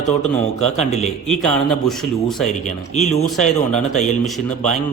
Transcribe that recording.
Thought നോക്കുക, കണ്ടില്ലേ, ഈ കാണുന്ന ബുഷ് ലൂസായിരിക്കുകയാണ്. ഈ ലൂസായതുകൊണ്ടാണ് തയ്യൽ മെഷീന് ഭയങ്കര